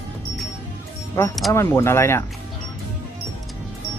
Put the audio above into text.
วะเอ้ยมันหมุนอะไรเนี่ย